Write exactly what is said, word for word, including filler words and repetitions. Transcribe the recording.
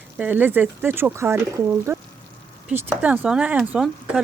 E, lezzeti de çok harika oldu. Piştikten sonra en son